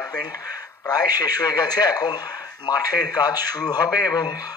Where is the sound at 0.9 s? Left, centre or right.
Left.